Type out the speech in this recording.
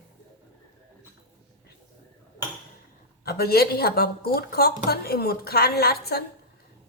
Aber jetzt, ich habe aber gut kochen, ich muss kann lassen.